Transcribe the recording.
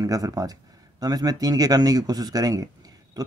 का, फिर 5 का। तो हम इसमें 3 के करने की कोशिश करेंगे। तो।